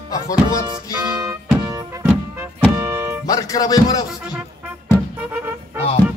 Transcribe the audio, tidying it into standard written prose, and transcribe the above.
A chorvatský, Markrabě moravský. A.